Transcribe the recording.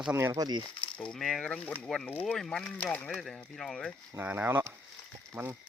สำเนียงพอดี ตัวแม่กำลังอ้วนๆโอ้ยมันย่องเลยเนี่ยพี่น้องเอ้ย หนาหนาวเนาะ มัน